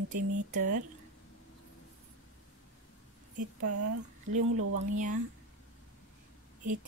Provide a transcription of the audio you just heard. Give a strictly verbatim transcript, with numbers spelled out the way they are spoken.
Centimeter. It pa yung luwang niya. eight.